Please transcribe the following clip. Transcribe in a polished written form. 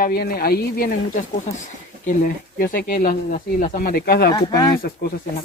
Ahí vienen muchas cosas que yo sé que las amas de casa ocupan esas cosas en la